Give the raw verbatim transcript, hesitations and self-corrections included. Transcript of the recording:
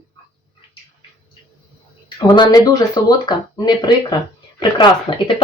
Вона не дуже солодка, не прикра, прекрасна. І тепер